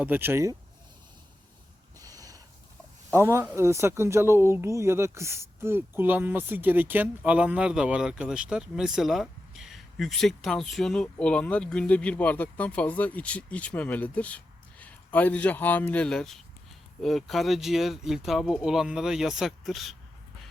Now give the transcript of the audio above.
Adaçayı. Ama sakıncalı olduğu ya da kısıtlı kullanması gereken alanlar da var arkadaşlar. Mesela yüksek tansiyonu olanlar günde bir bardaktan fazla içmemelidir. Ayrıca hamileler, karaciğer iltihabı olanlara yasaktır.